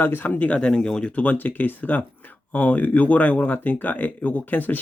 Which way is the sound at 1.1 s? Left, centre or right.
Left.